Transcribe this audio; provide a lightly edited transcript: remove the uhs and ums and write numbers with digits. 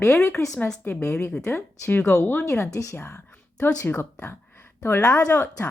Merry Christmas 때 merry거든. 즐거운이란 뜻이야. 더 즐겁다. The larger, 자,